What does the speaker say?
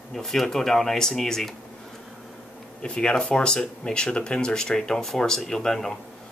You'll feel it go down nice and easy. If you got to force it, make sure the pins are straight. Don't force it, you'll bend them.